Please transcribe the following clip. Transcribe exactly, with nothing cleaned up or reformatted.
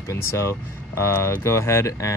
And so uh, go ahead and